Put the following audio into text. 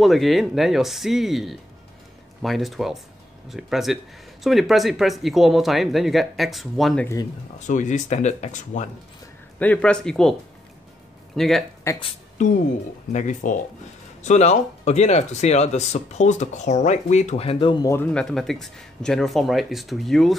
Again, then your C minus 12. So you press it. So when you press it, press equal one more time, then you get x1 again. So it is standard x1. Then you press equal, you get x2 negative 4. So now, again, I have to say, the correct way to handle modern mathematics general form, right, is to use